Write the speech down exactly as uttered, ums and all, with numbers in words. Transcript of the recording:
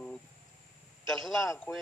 တလခွဲ။